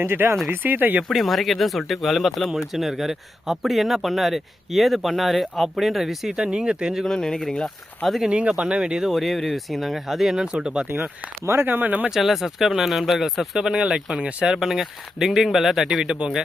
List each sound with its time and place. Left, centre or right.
0.0 s speech: right
1.1 s speech: centre
6.3 s speech: centre
7.0 s speech: centre
8.2 s speech: centre
9.0 s speech: centre
10.3 s speech: centre
11.4 s speech: right
11.7 s speech: right
12.0 s speech: centre
13.6 s speech: centre
14.5 s speech: centre